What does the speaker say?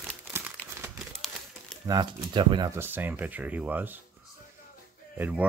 Definitely not the same pitcher he was. Eduardo.